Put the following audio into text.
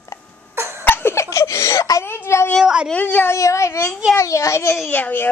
I didn't show you, I didn't show you, I didn't show you, I didn't show you.